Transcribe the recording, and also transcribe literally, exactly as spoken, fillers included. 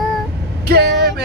Que.